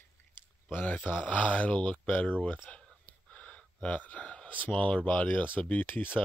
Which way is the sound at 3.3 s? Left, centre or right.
Left.